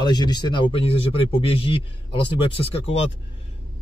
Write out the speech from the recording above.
Ale že když se jedná o peníze, že prej poběží a vlastně bude přeskakovat.